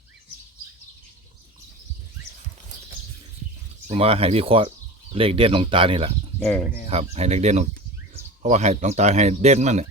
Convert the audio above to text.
ผมว่าให้วิเคราะห์เลขเด่นหลวงตานี่แหละ เออ ครับ ให้เลขเด่นหลวง เพราะว่าให้หลวงตาให้เด่นมันเนี่ย